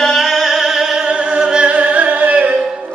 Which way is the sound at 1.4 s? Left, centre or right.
Right.